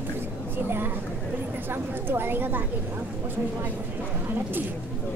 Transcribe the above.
Sillä yrittäisi ampua tuolla jotakin, osui vain.